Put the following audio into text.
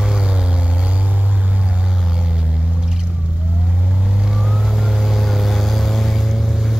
(no speech)